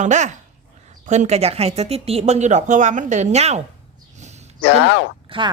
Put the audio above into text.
องเด้อ เพิ่นก็อยากให้สถิติเบิ่งอยู่ดอก เพื่อว่ามันเดินยาว ยาว ค่ะ